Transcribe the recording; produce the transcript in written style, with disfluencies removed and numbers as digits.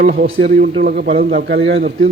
Hosiery യൂണിറ്റുകളൊക്കെ പലതും താൽക്കാലികമായി നിർത്തി.